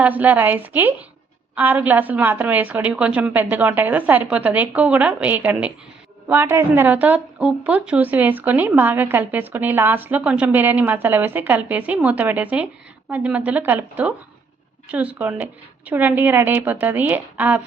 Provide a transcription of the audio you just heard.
గ్లాసుల రైస్కి 6 గ్లాసులు మాత్రం వేసుకోండి. ఇవి కొంచెం పెద్దగా ఉంటాయి కదా, సరిపోతుంది. ఎక్కువ కూడా వేయకండి. వాటర్ వేసిన తర్వాత ఉప్పు చూసి వేసుకొని బాగా కలిపేసుకొని లాస్ట్లో కొంచెం బిర్యానీ మసాలా వేసి కలిపేసి మూత పెట్టేసి మధ్య మధ్యలో కలుపుతూ చూసుకోండి. చూడండి, రెడీ అయిపోతుంది. ఆ.